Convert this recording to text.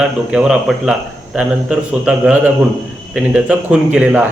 डोक्यावर आपटला. त्यानंतर स्वतः गळा दाबून त्यांनी त्याचा खून केलेला आहे.